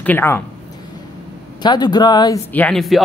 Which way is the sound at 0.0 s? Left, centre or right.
Centre.